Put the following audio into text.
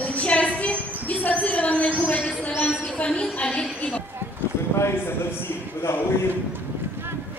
Части, дислоцированной в городе Славянске, Фомин Олег Иванович. Звертаюся до всіх педагогів.